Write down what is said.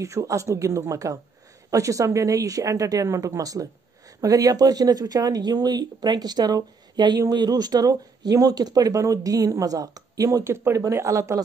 یہِ چھُ اَسنُک گِنٛدنُک مقام۔ أسۍ چھِ سمجھان ہے یہِ چھُ انٹرٹینمنٹُک مسلہٕ، مگر یپٲرۍ چھِنہٕ أسۍ وٕچھان یِموٕے پرینکسٹرو یا یِموٕے روسٹرو یِمو کِتھ پٲٹھۍ بنوو دیٖن مذاق، یِمو کِتھ پٲٹھۍ بنٲے اللہ تعالیٰ۔